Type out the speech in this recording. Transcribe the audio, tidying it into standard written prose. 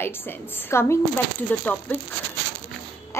Sense. Coming back to the topic.